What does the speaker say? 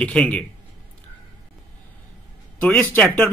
लिखेंगे। तो इस चैप्टर।